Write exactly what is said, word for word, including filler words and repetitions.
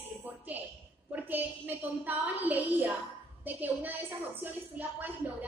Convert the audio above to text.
¿Por qué? Porque me contaban y leía de que una de esas opciones tú la puedes lograr.